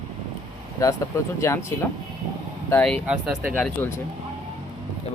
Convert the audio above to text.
রাস্তা প্রচুর জ্যাম ছিল, তাই আস্তে আস্তে গাড়ি চলছে।